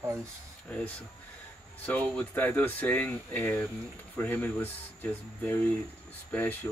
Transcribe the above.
País. Eso. So what Taito was saying, for him it was just very special.